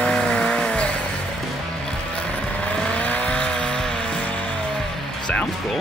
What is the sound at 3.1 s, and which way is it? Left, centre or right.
Vehicle, centre.